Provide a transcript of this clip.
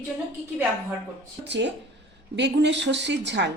জন্য কি কি ব্যবহার করছি? হচ্ছে বেগুনের সর্ষের ঝাল।